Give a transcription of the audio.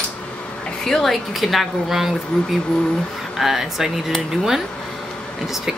I feel like you cannot go wrong with Ruby Woo, and so I needed a new one and just picked